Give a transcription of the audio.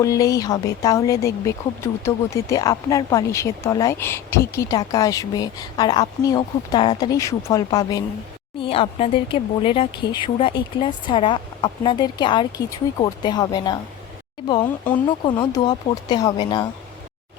বললেই হবে, তাহলে দেখবে খুব দ্রুত গতিতে আপনার বালিশের তলায় ঠিকই টাকা আসবে আর আপনিও খুব তাড়াতাড়ি সুফল পাবেন। আমি আপনাদেরকে বলে রাখি, সূরা ইখলাস ছাড়া আপনাদেরকে আর কিছুই করতে হবে না এবং অন্য কোনো দোয়া পড়তে হবে না।